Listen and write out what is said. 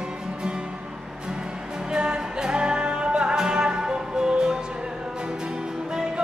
Not there, but for fortune.